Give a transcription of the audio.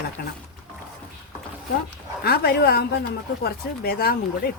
ഇളക്കണം. അപ്പോൾ ആ പരുവാകുമ്പോൾ നമുക്ക് കുറച്ച് ബദാമും കൂടെ ഇട്ട്.